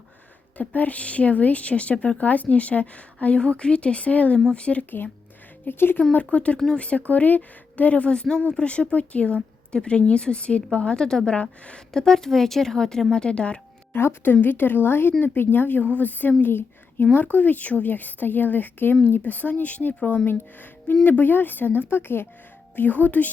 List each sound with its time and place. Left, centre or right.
0.5 s a woman's voice: left
4.9 s speech: left
6.1 s a woman's voice: left
11.9 s speech: centre
13.9 s speech: left
14.4 s speech: left
16.4 s a sound: left
17.3 s speech: left